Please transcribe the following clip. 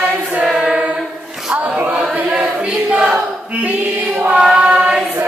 Wiser. Above your feet, be wiser.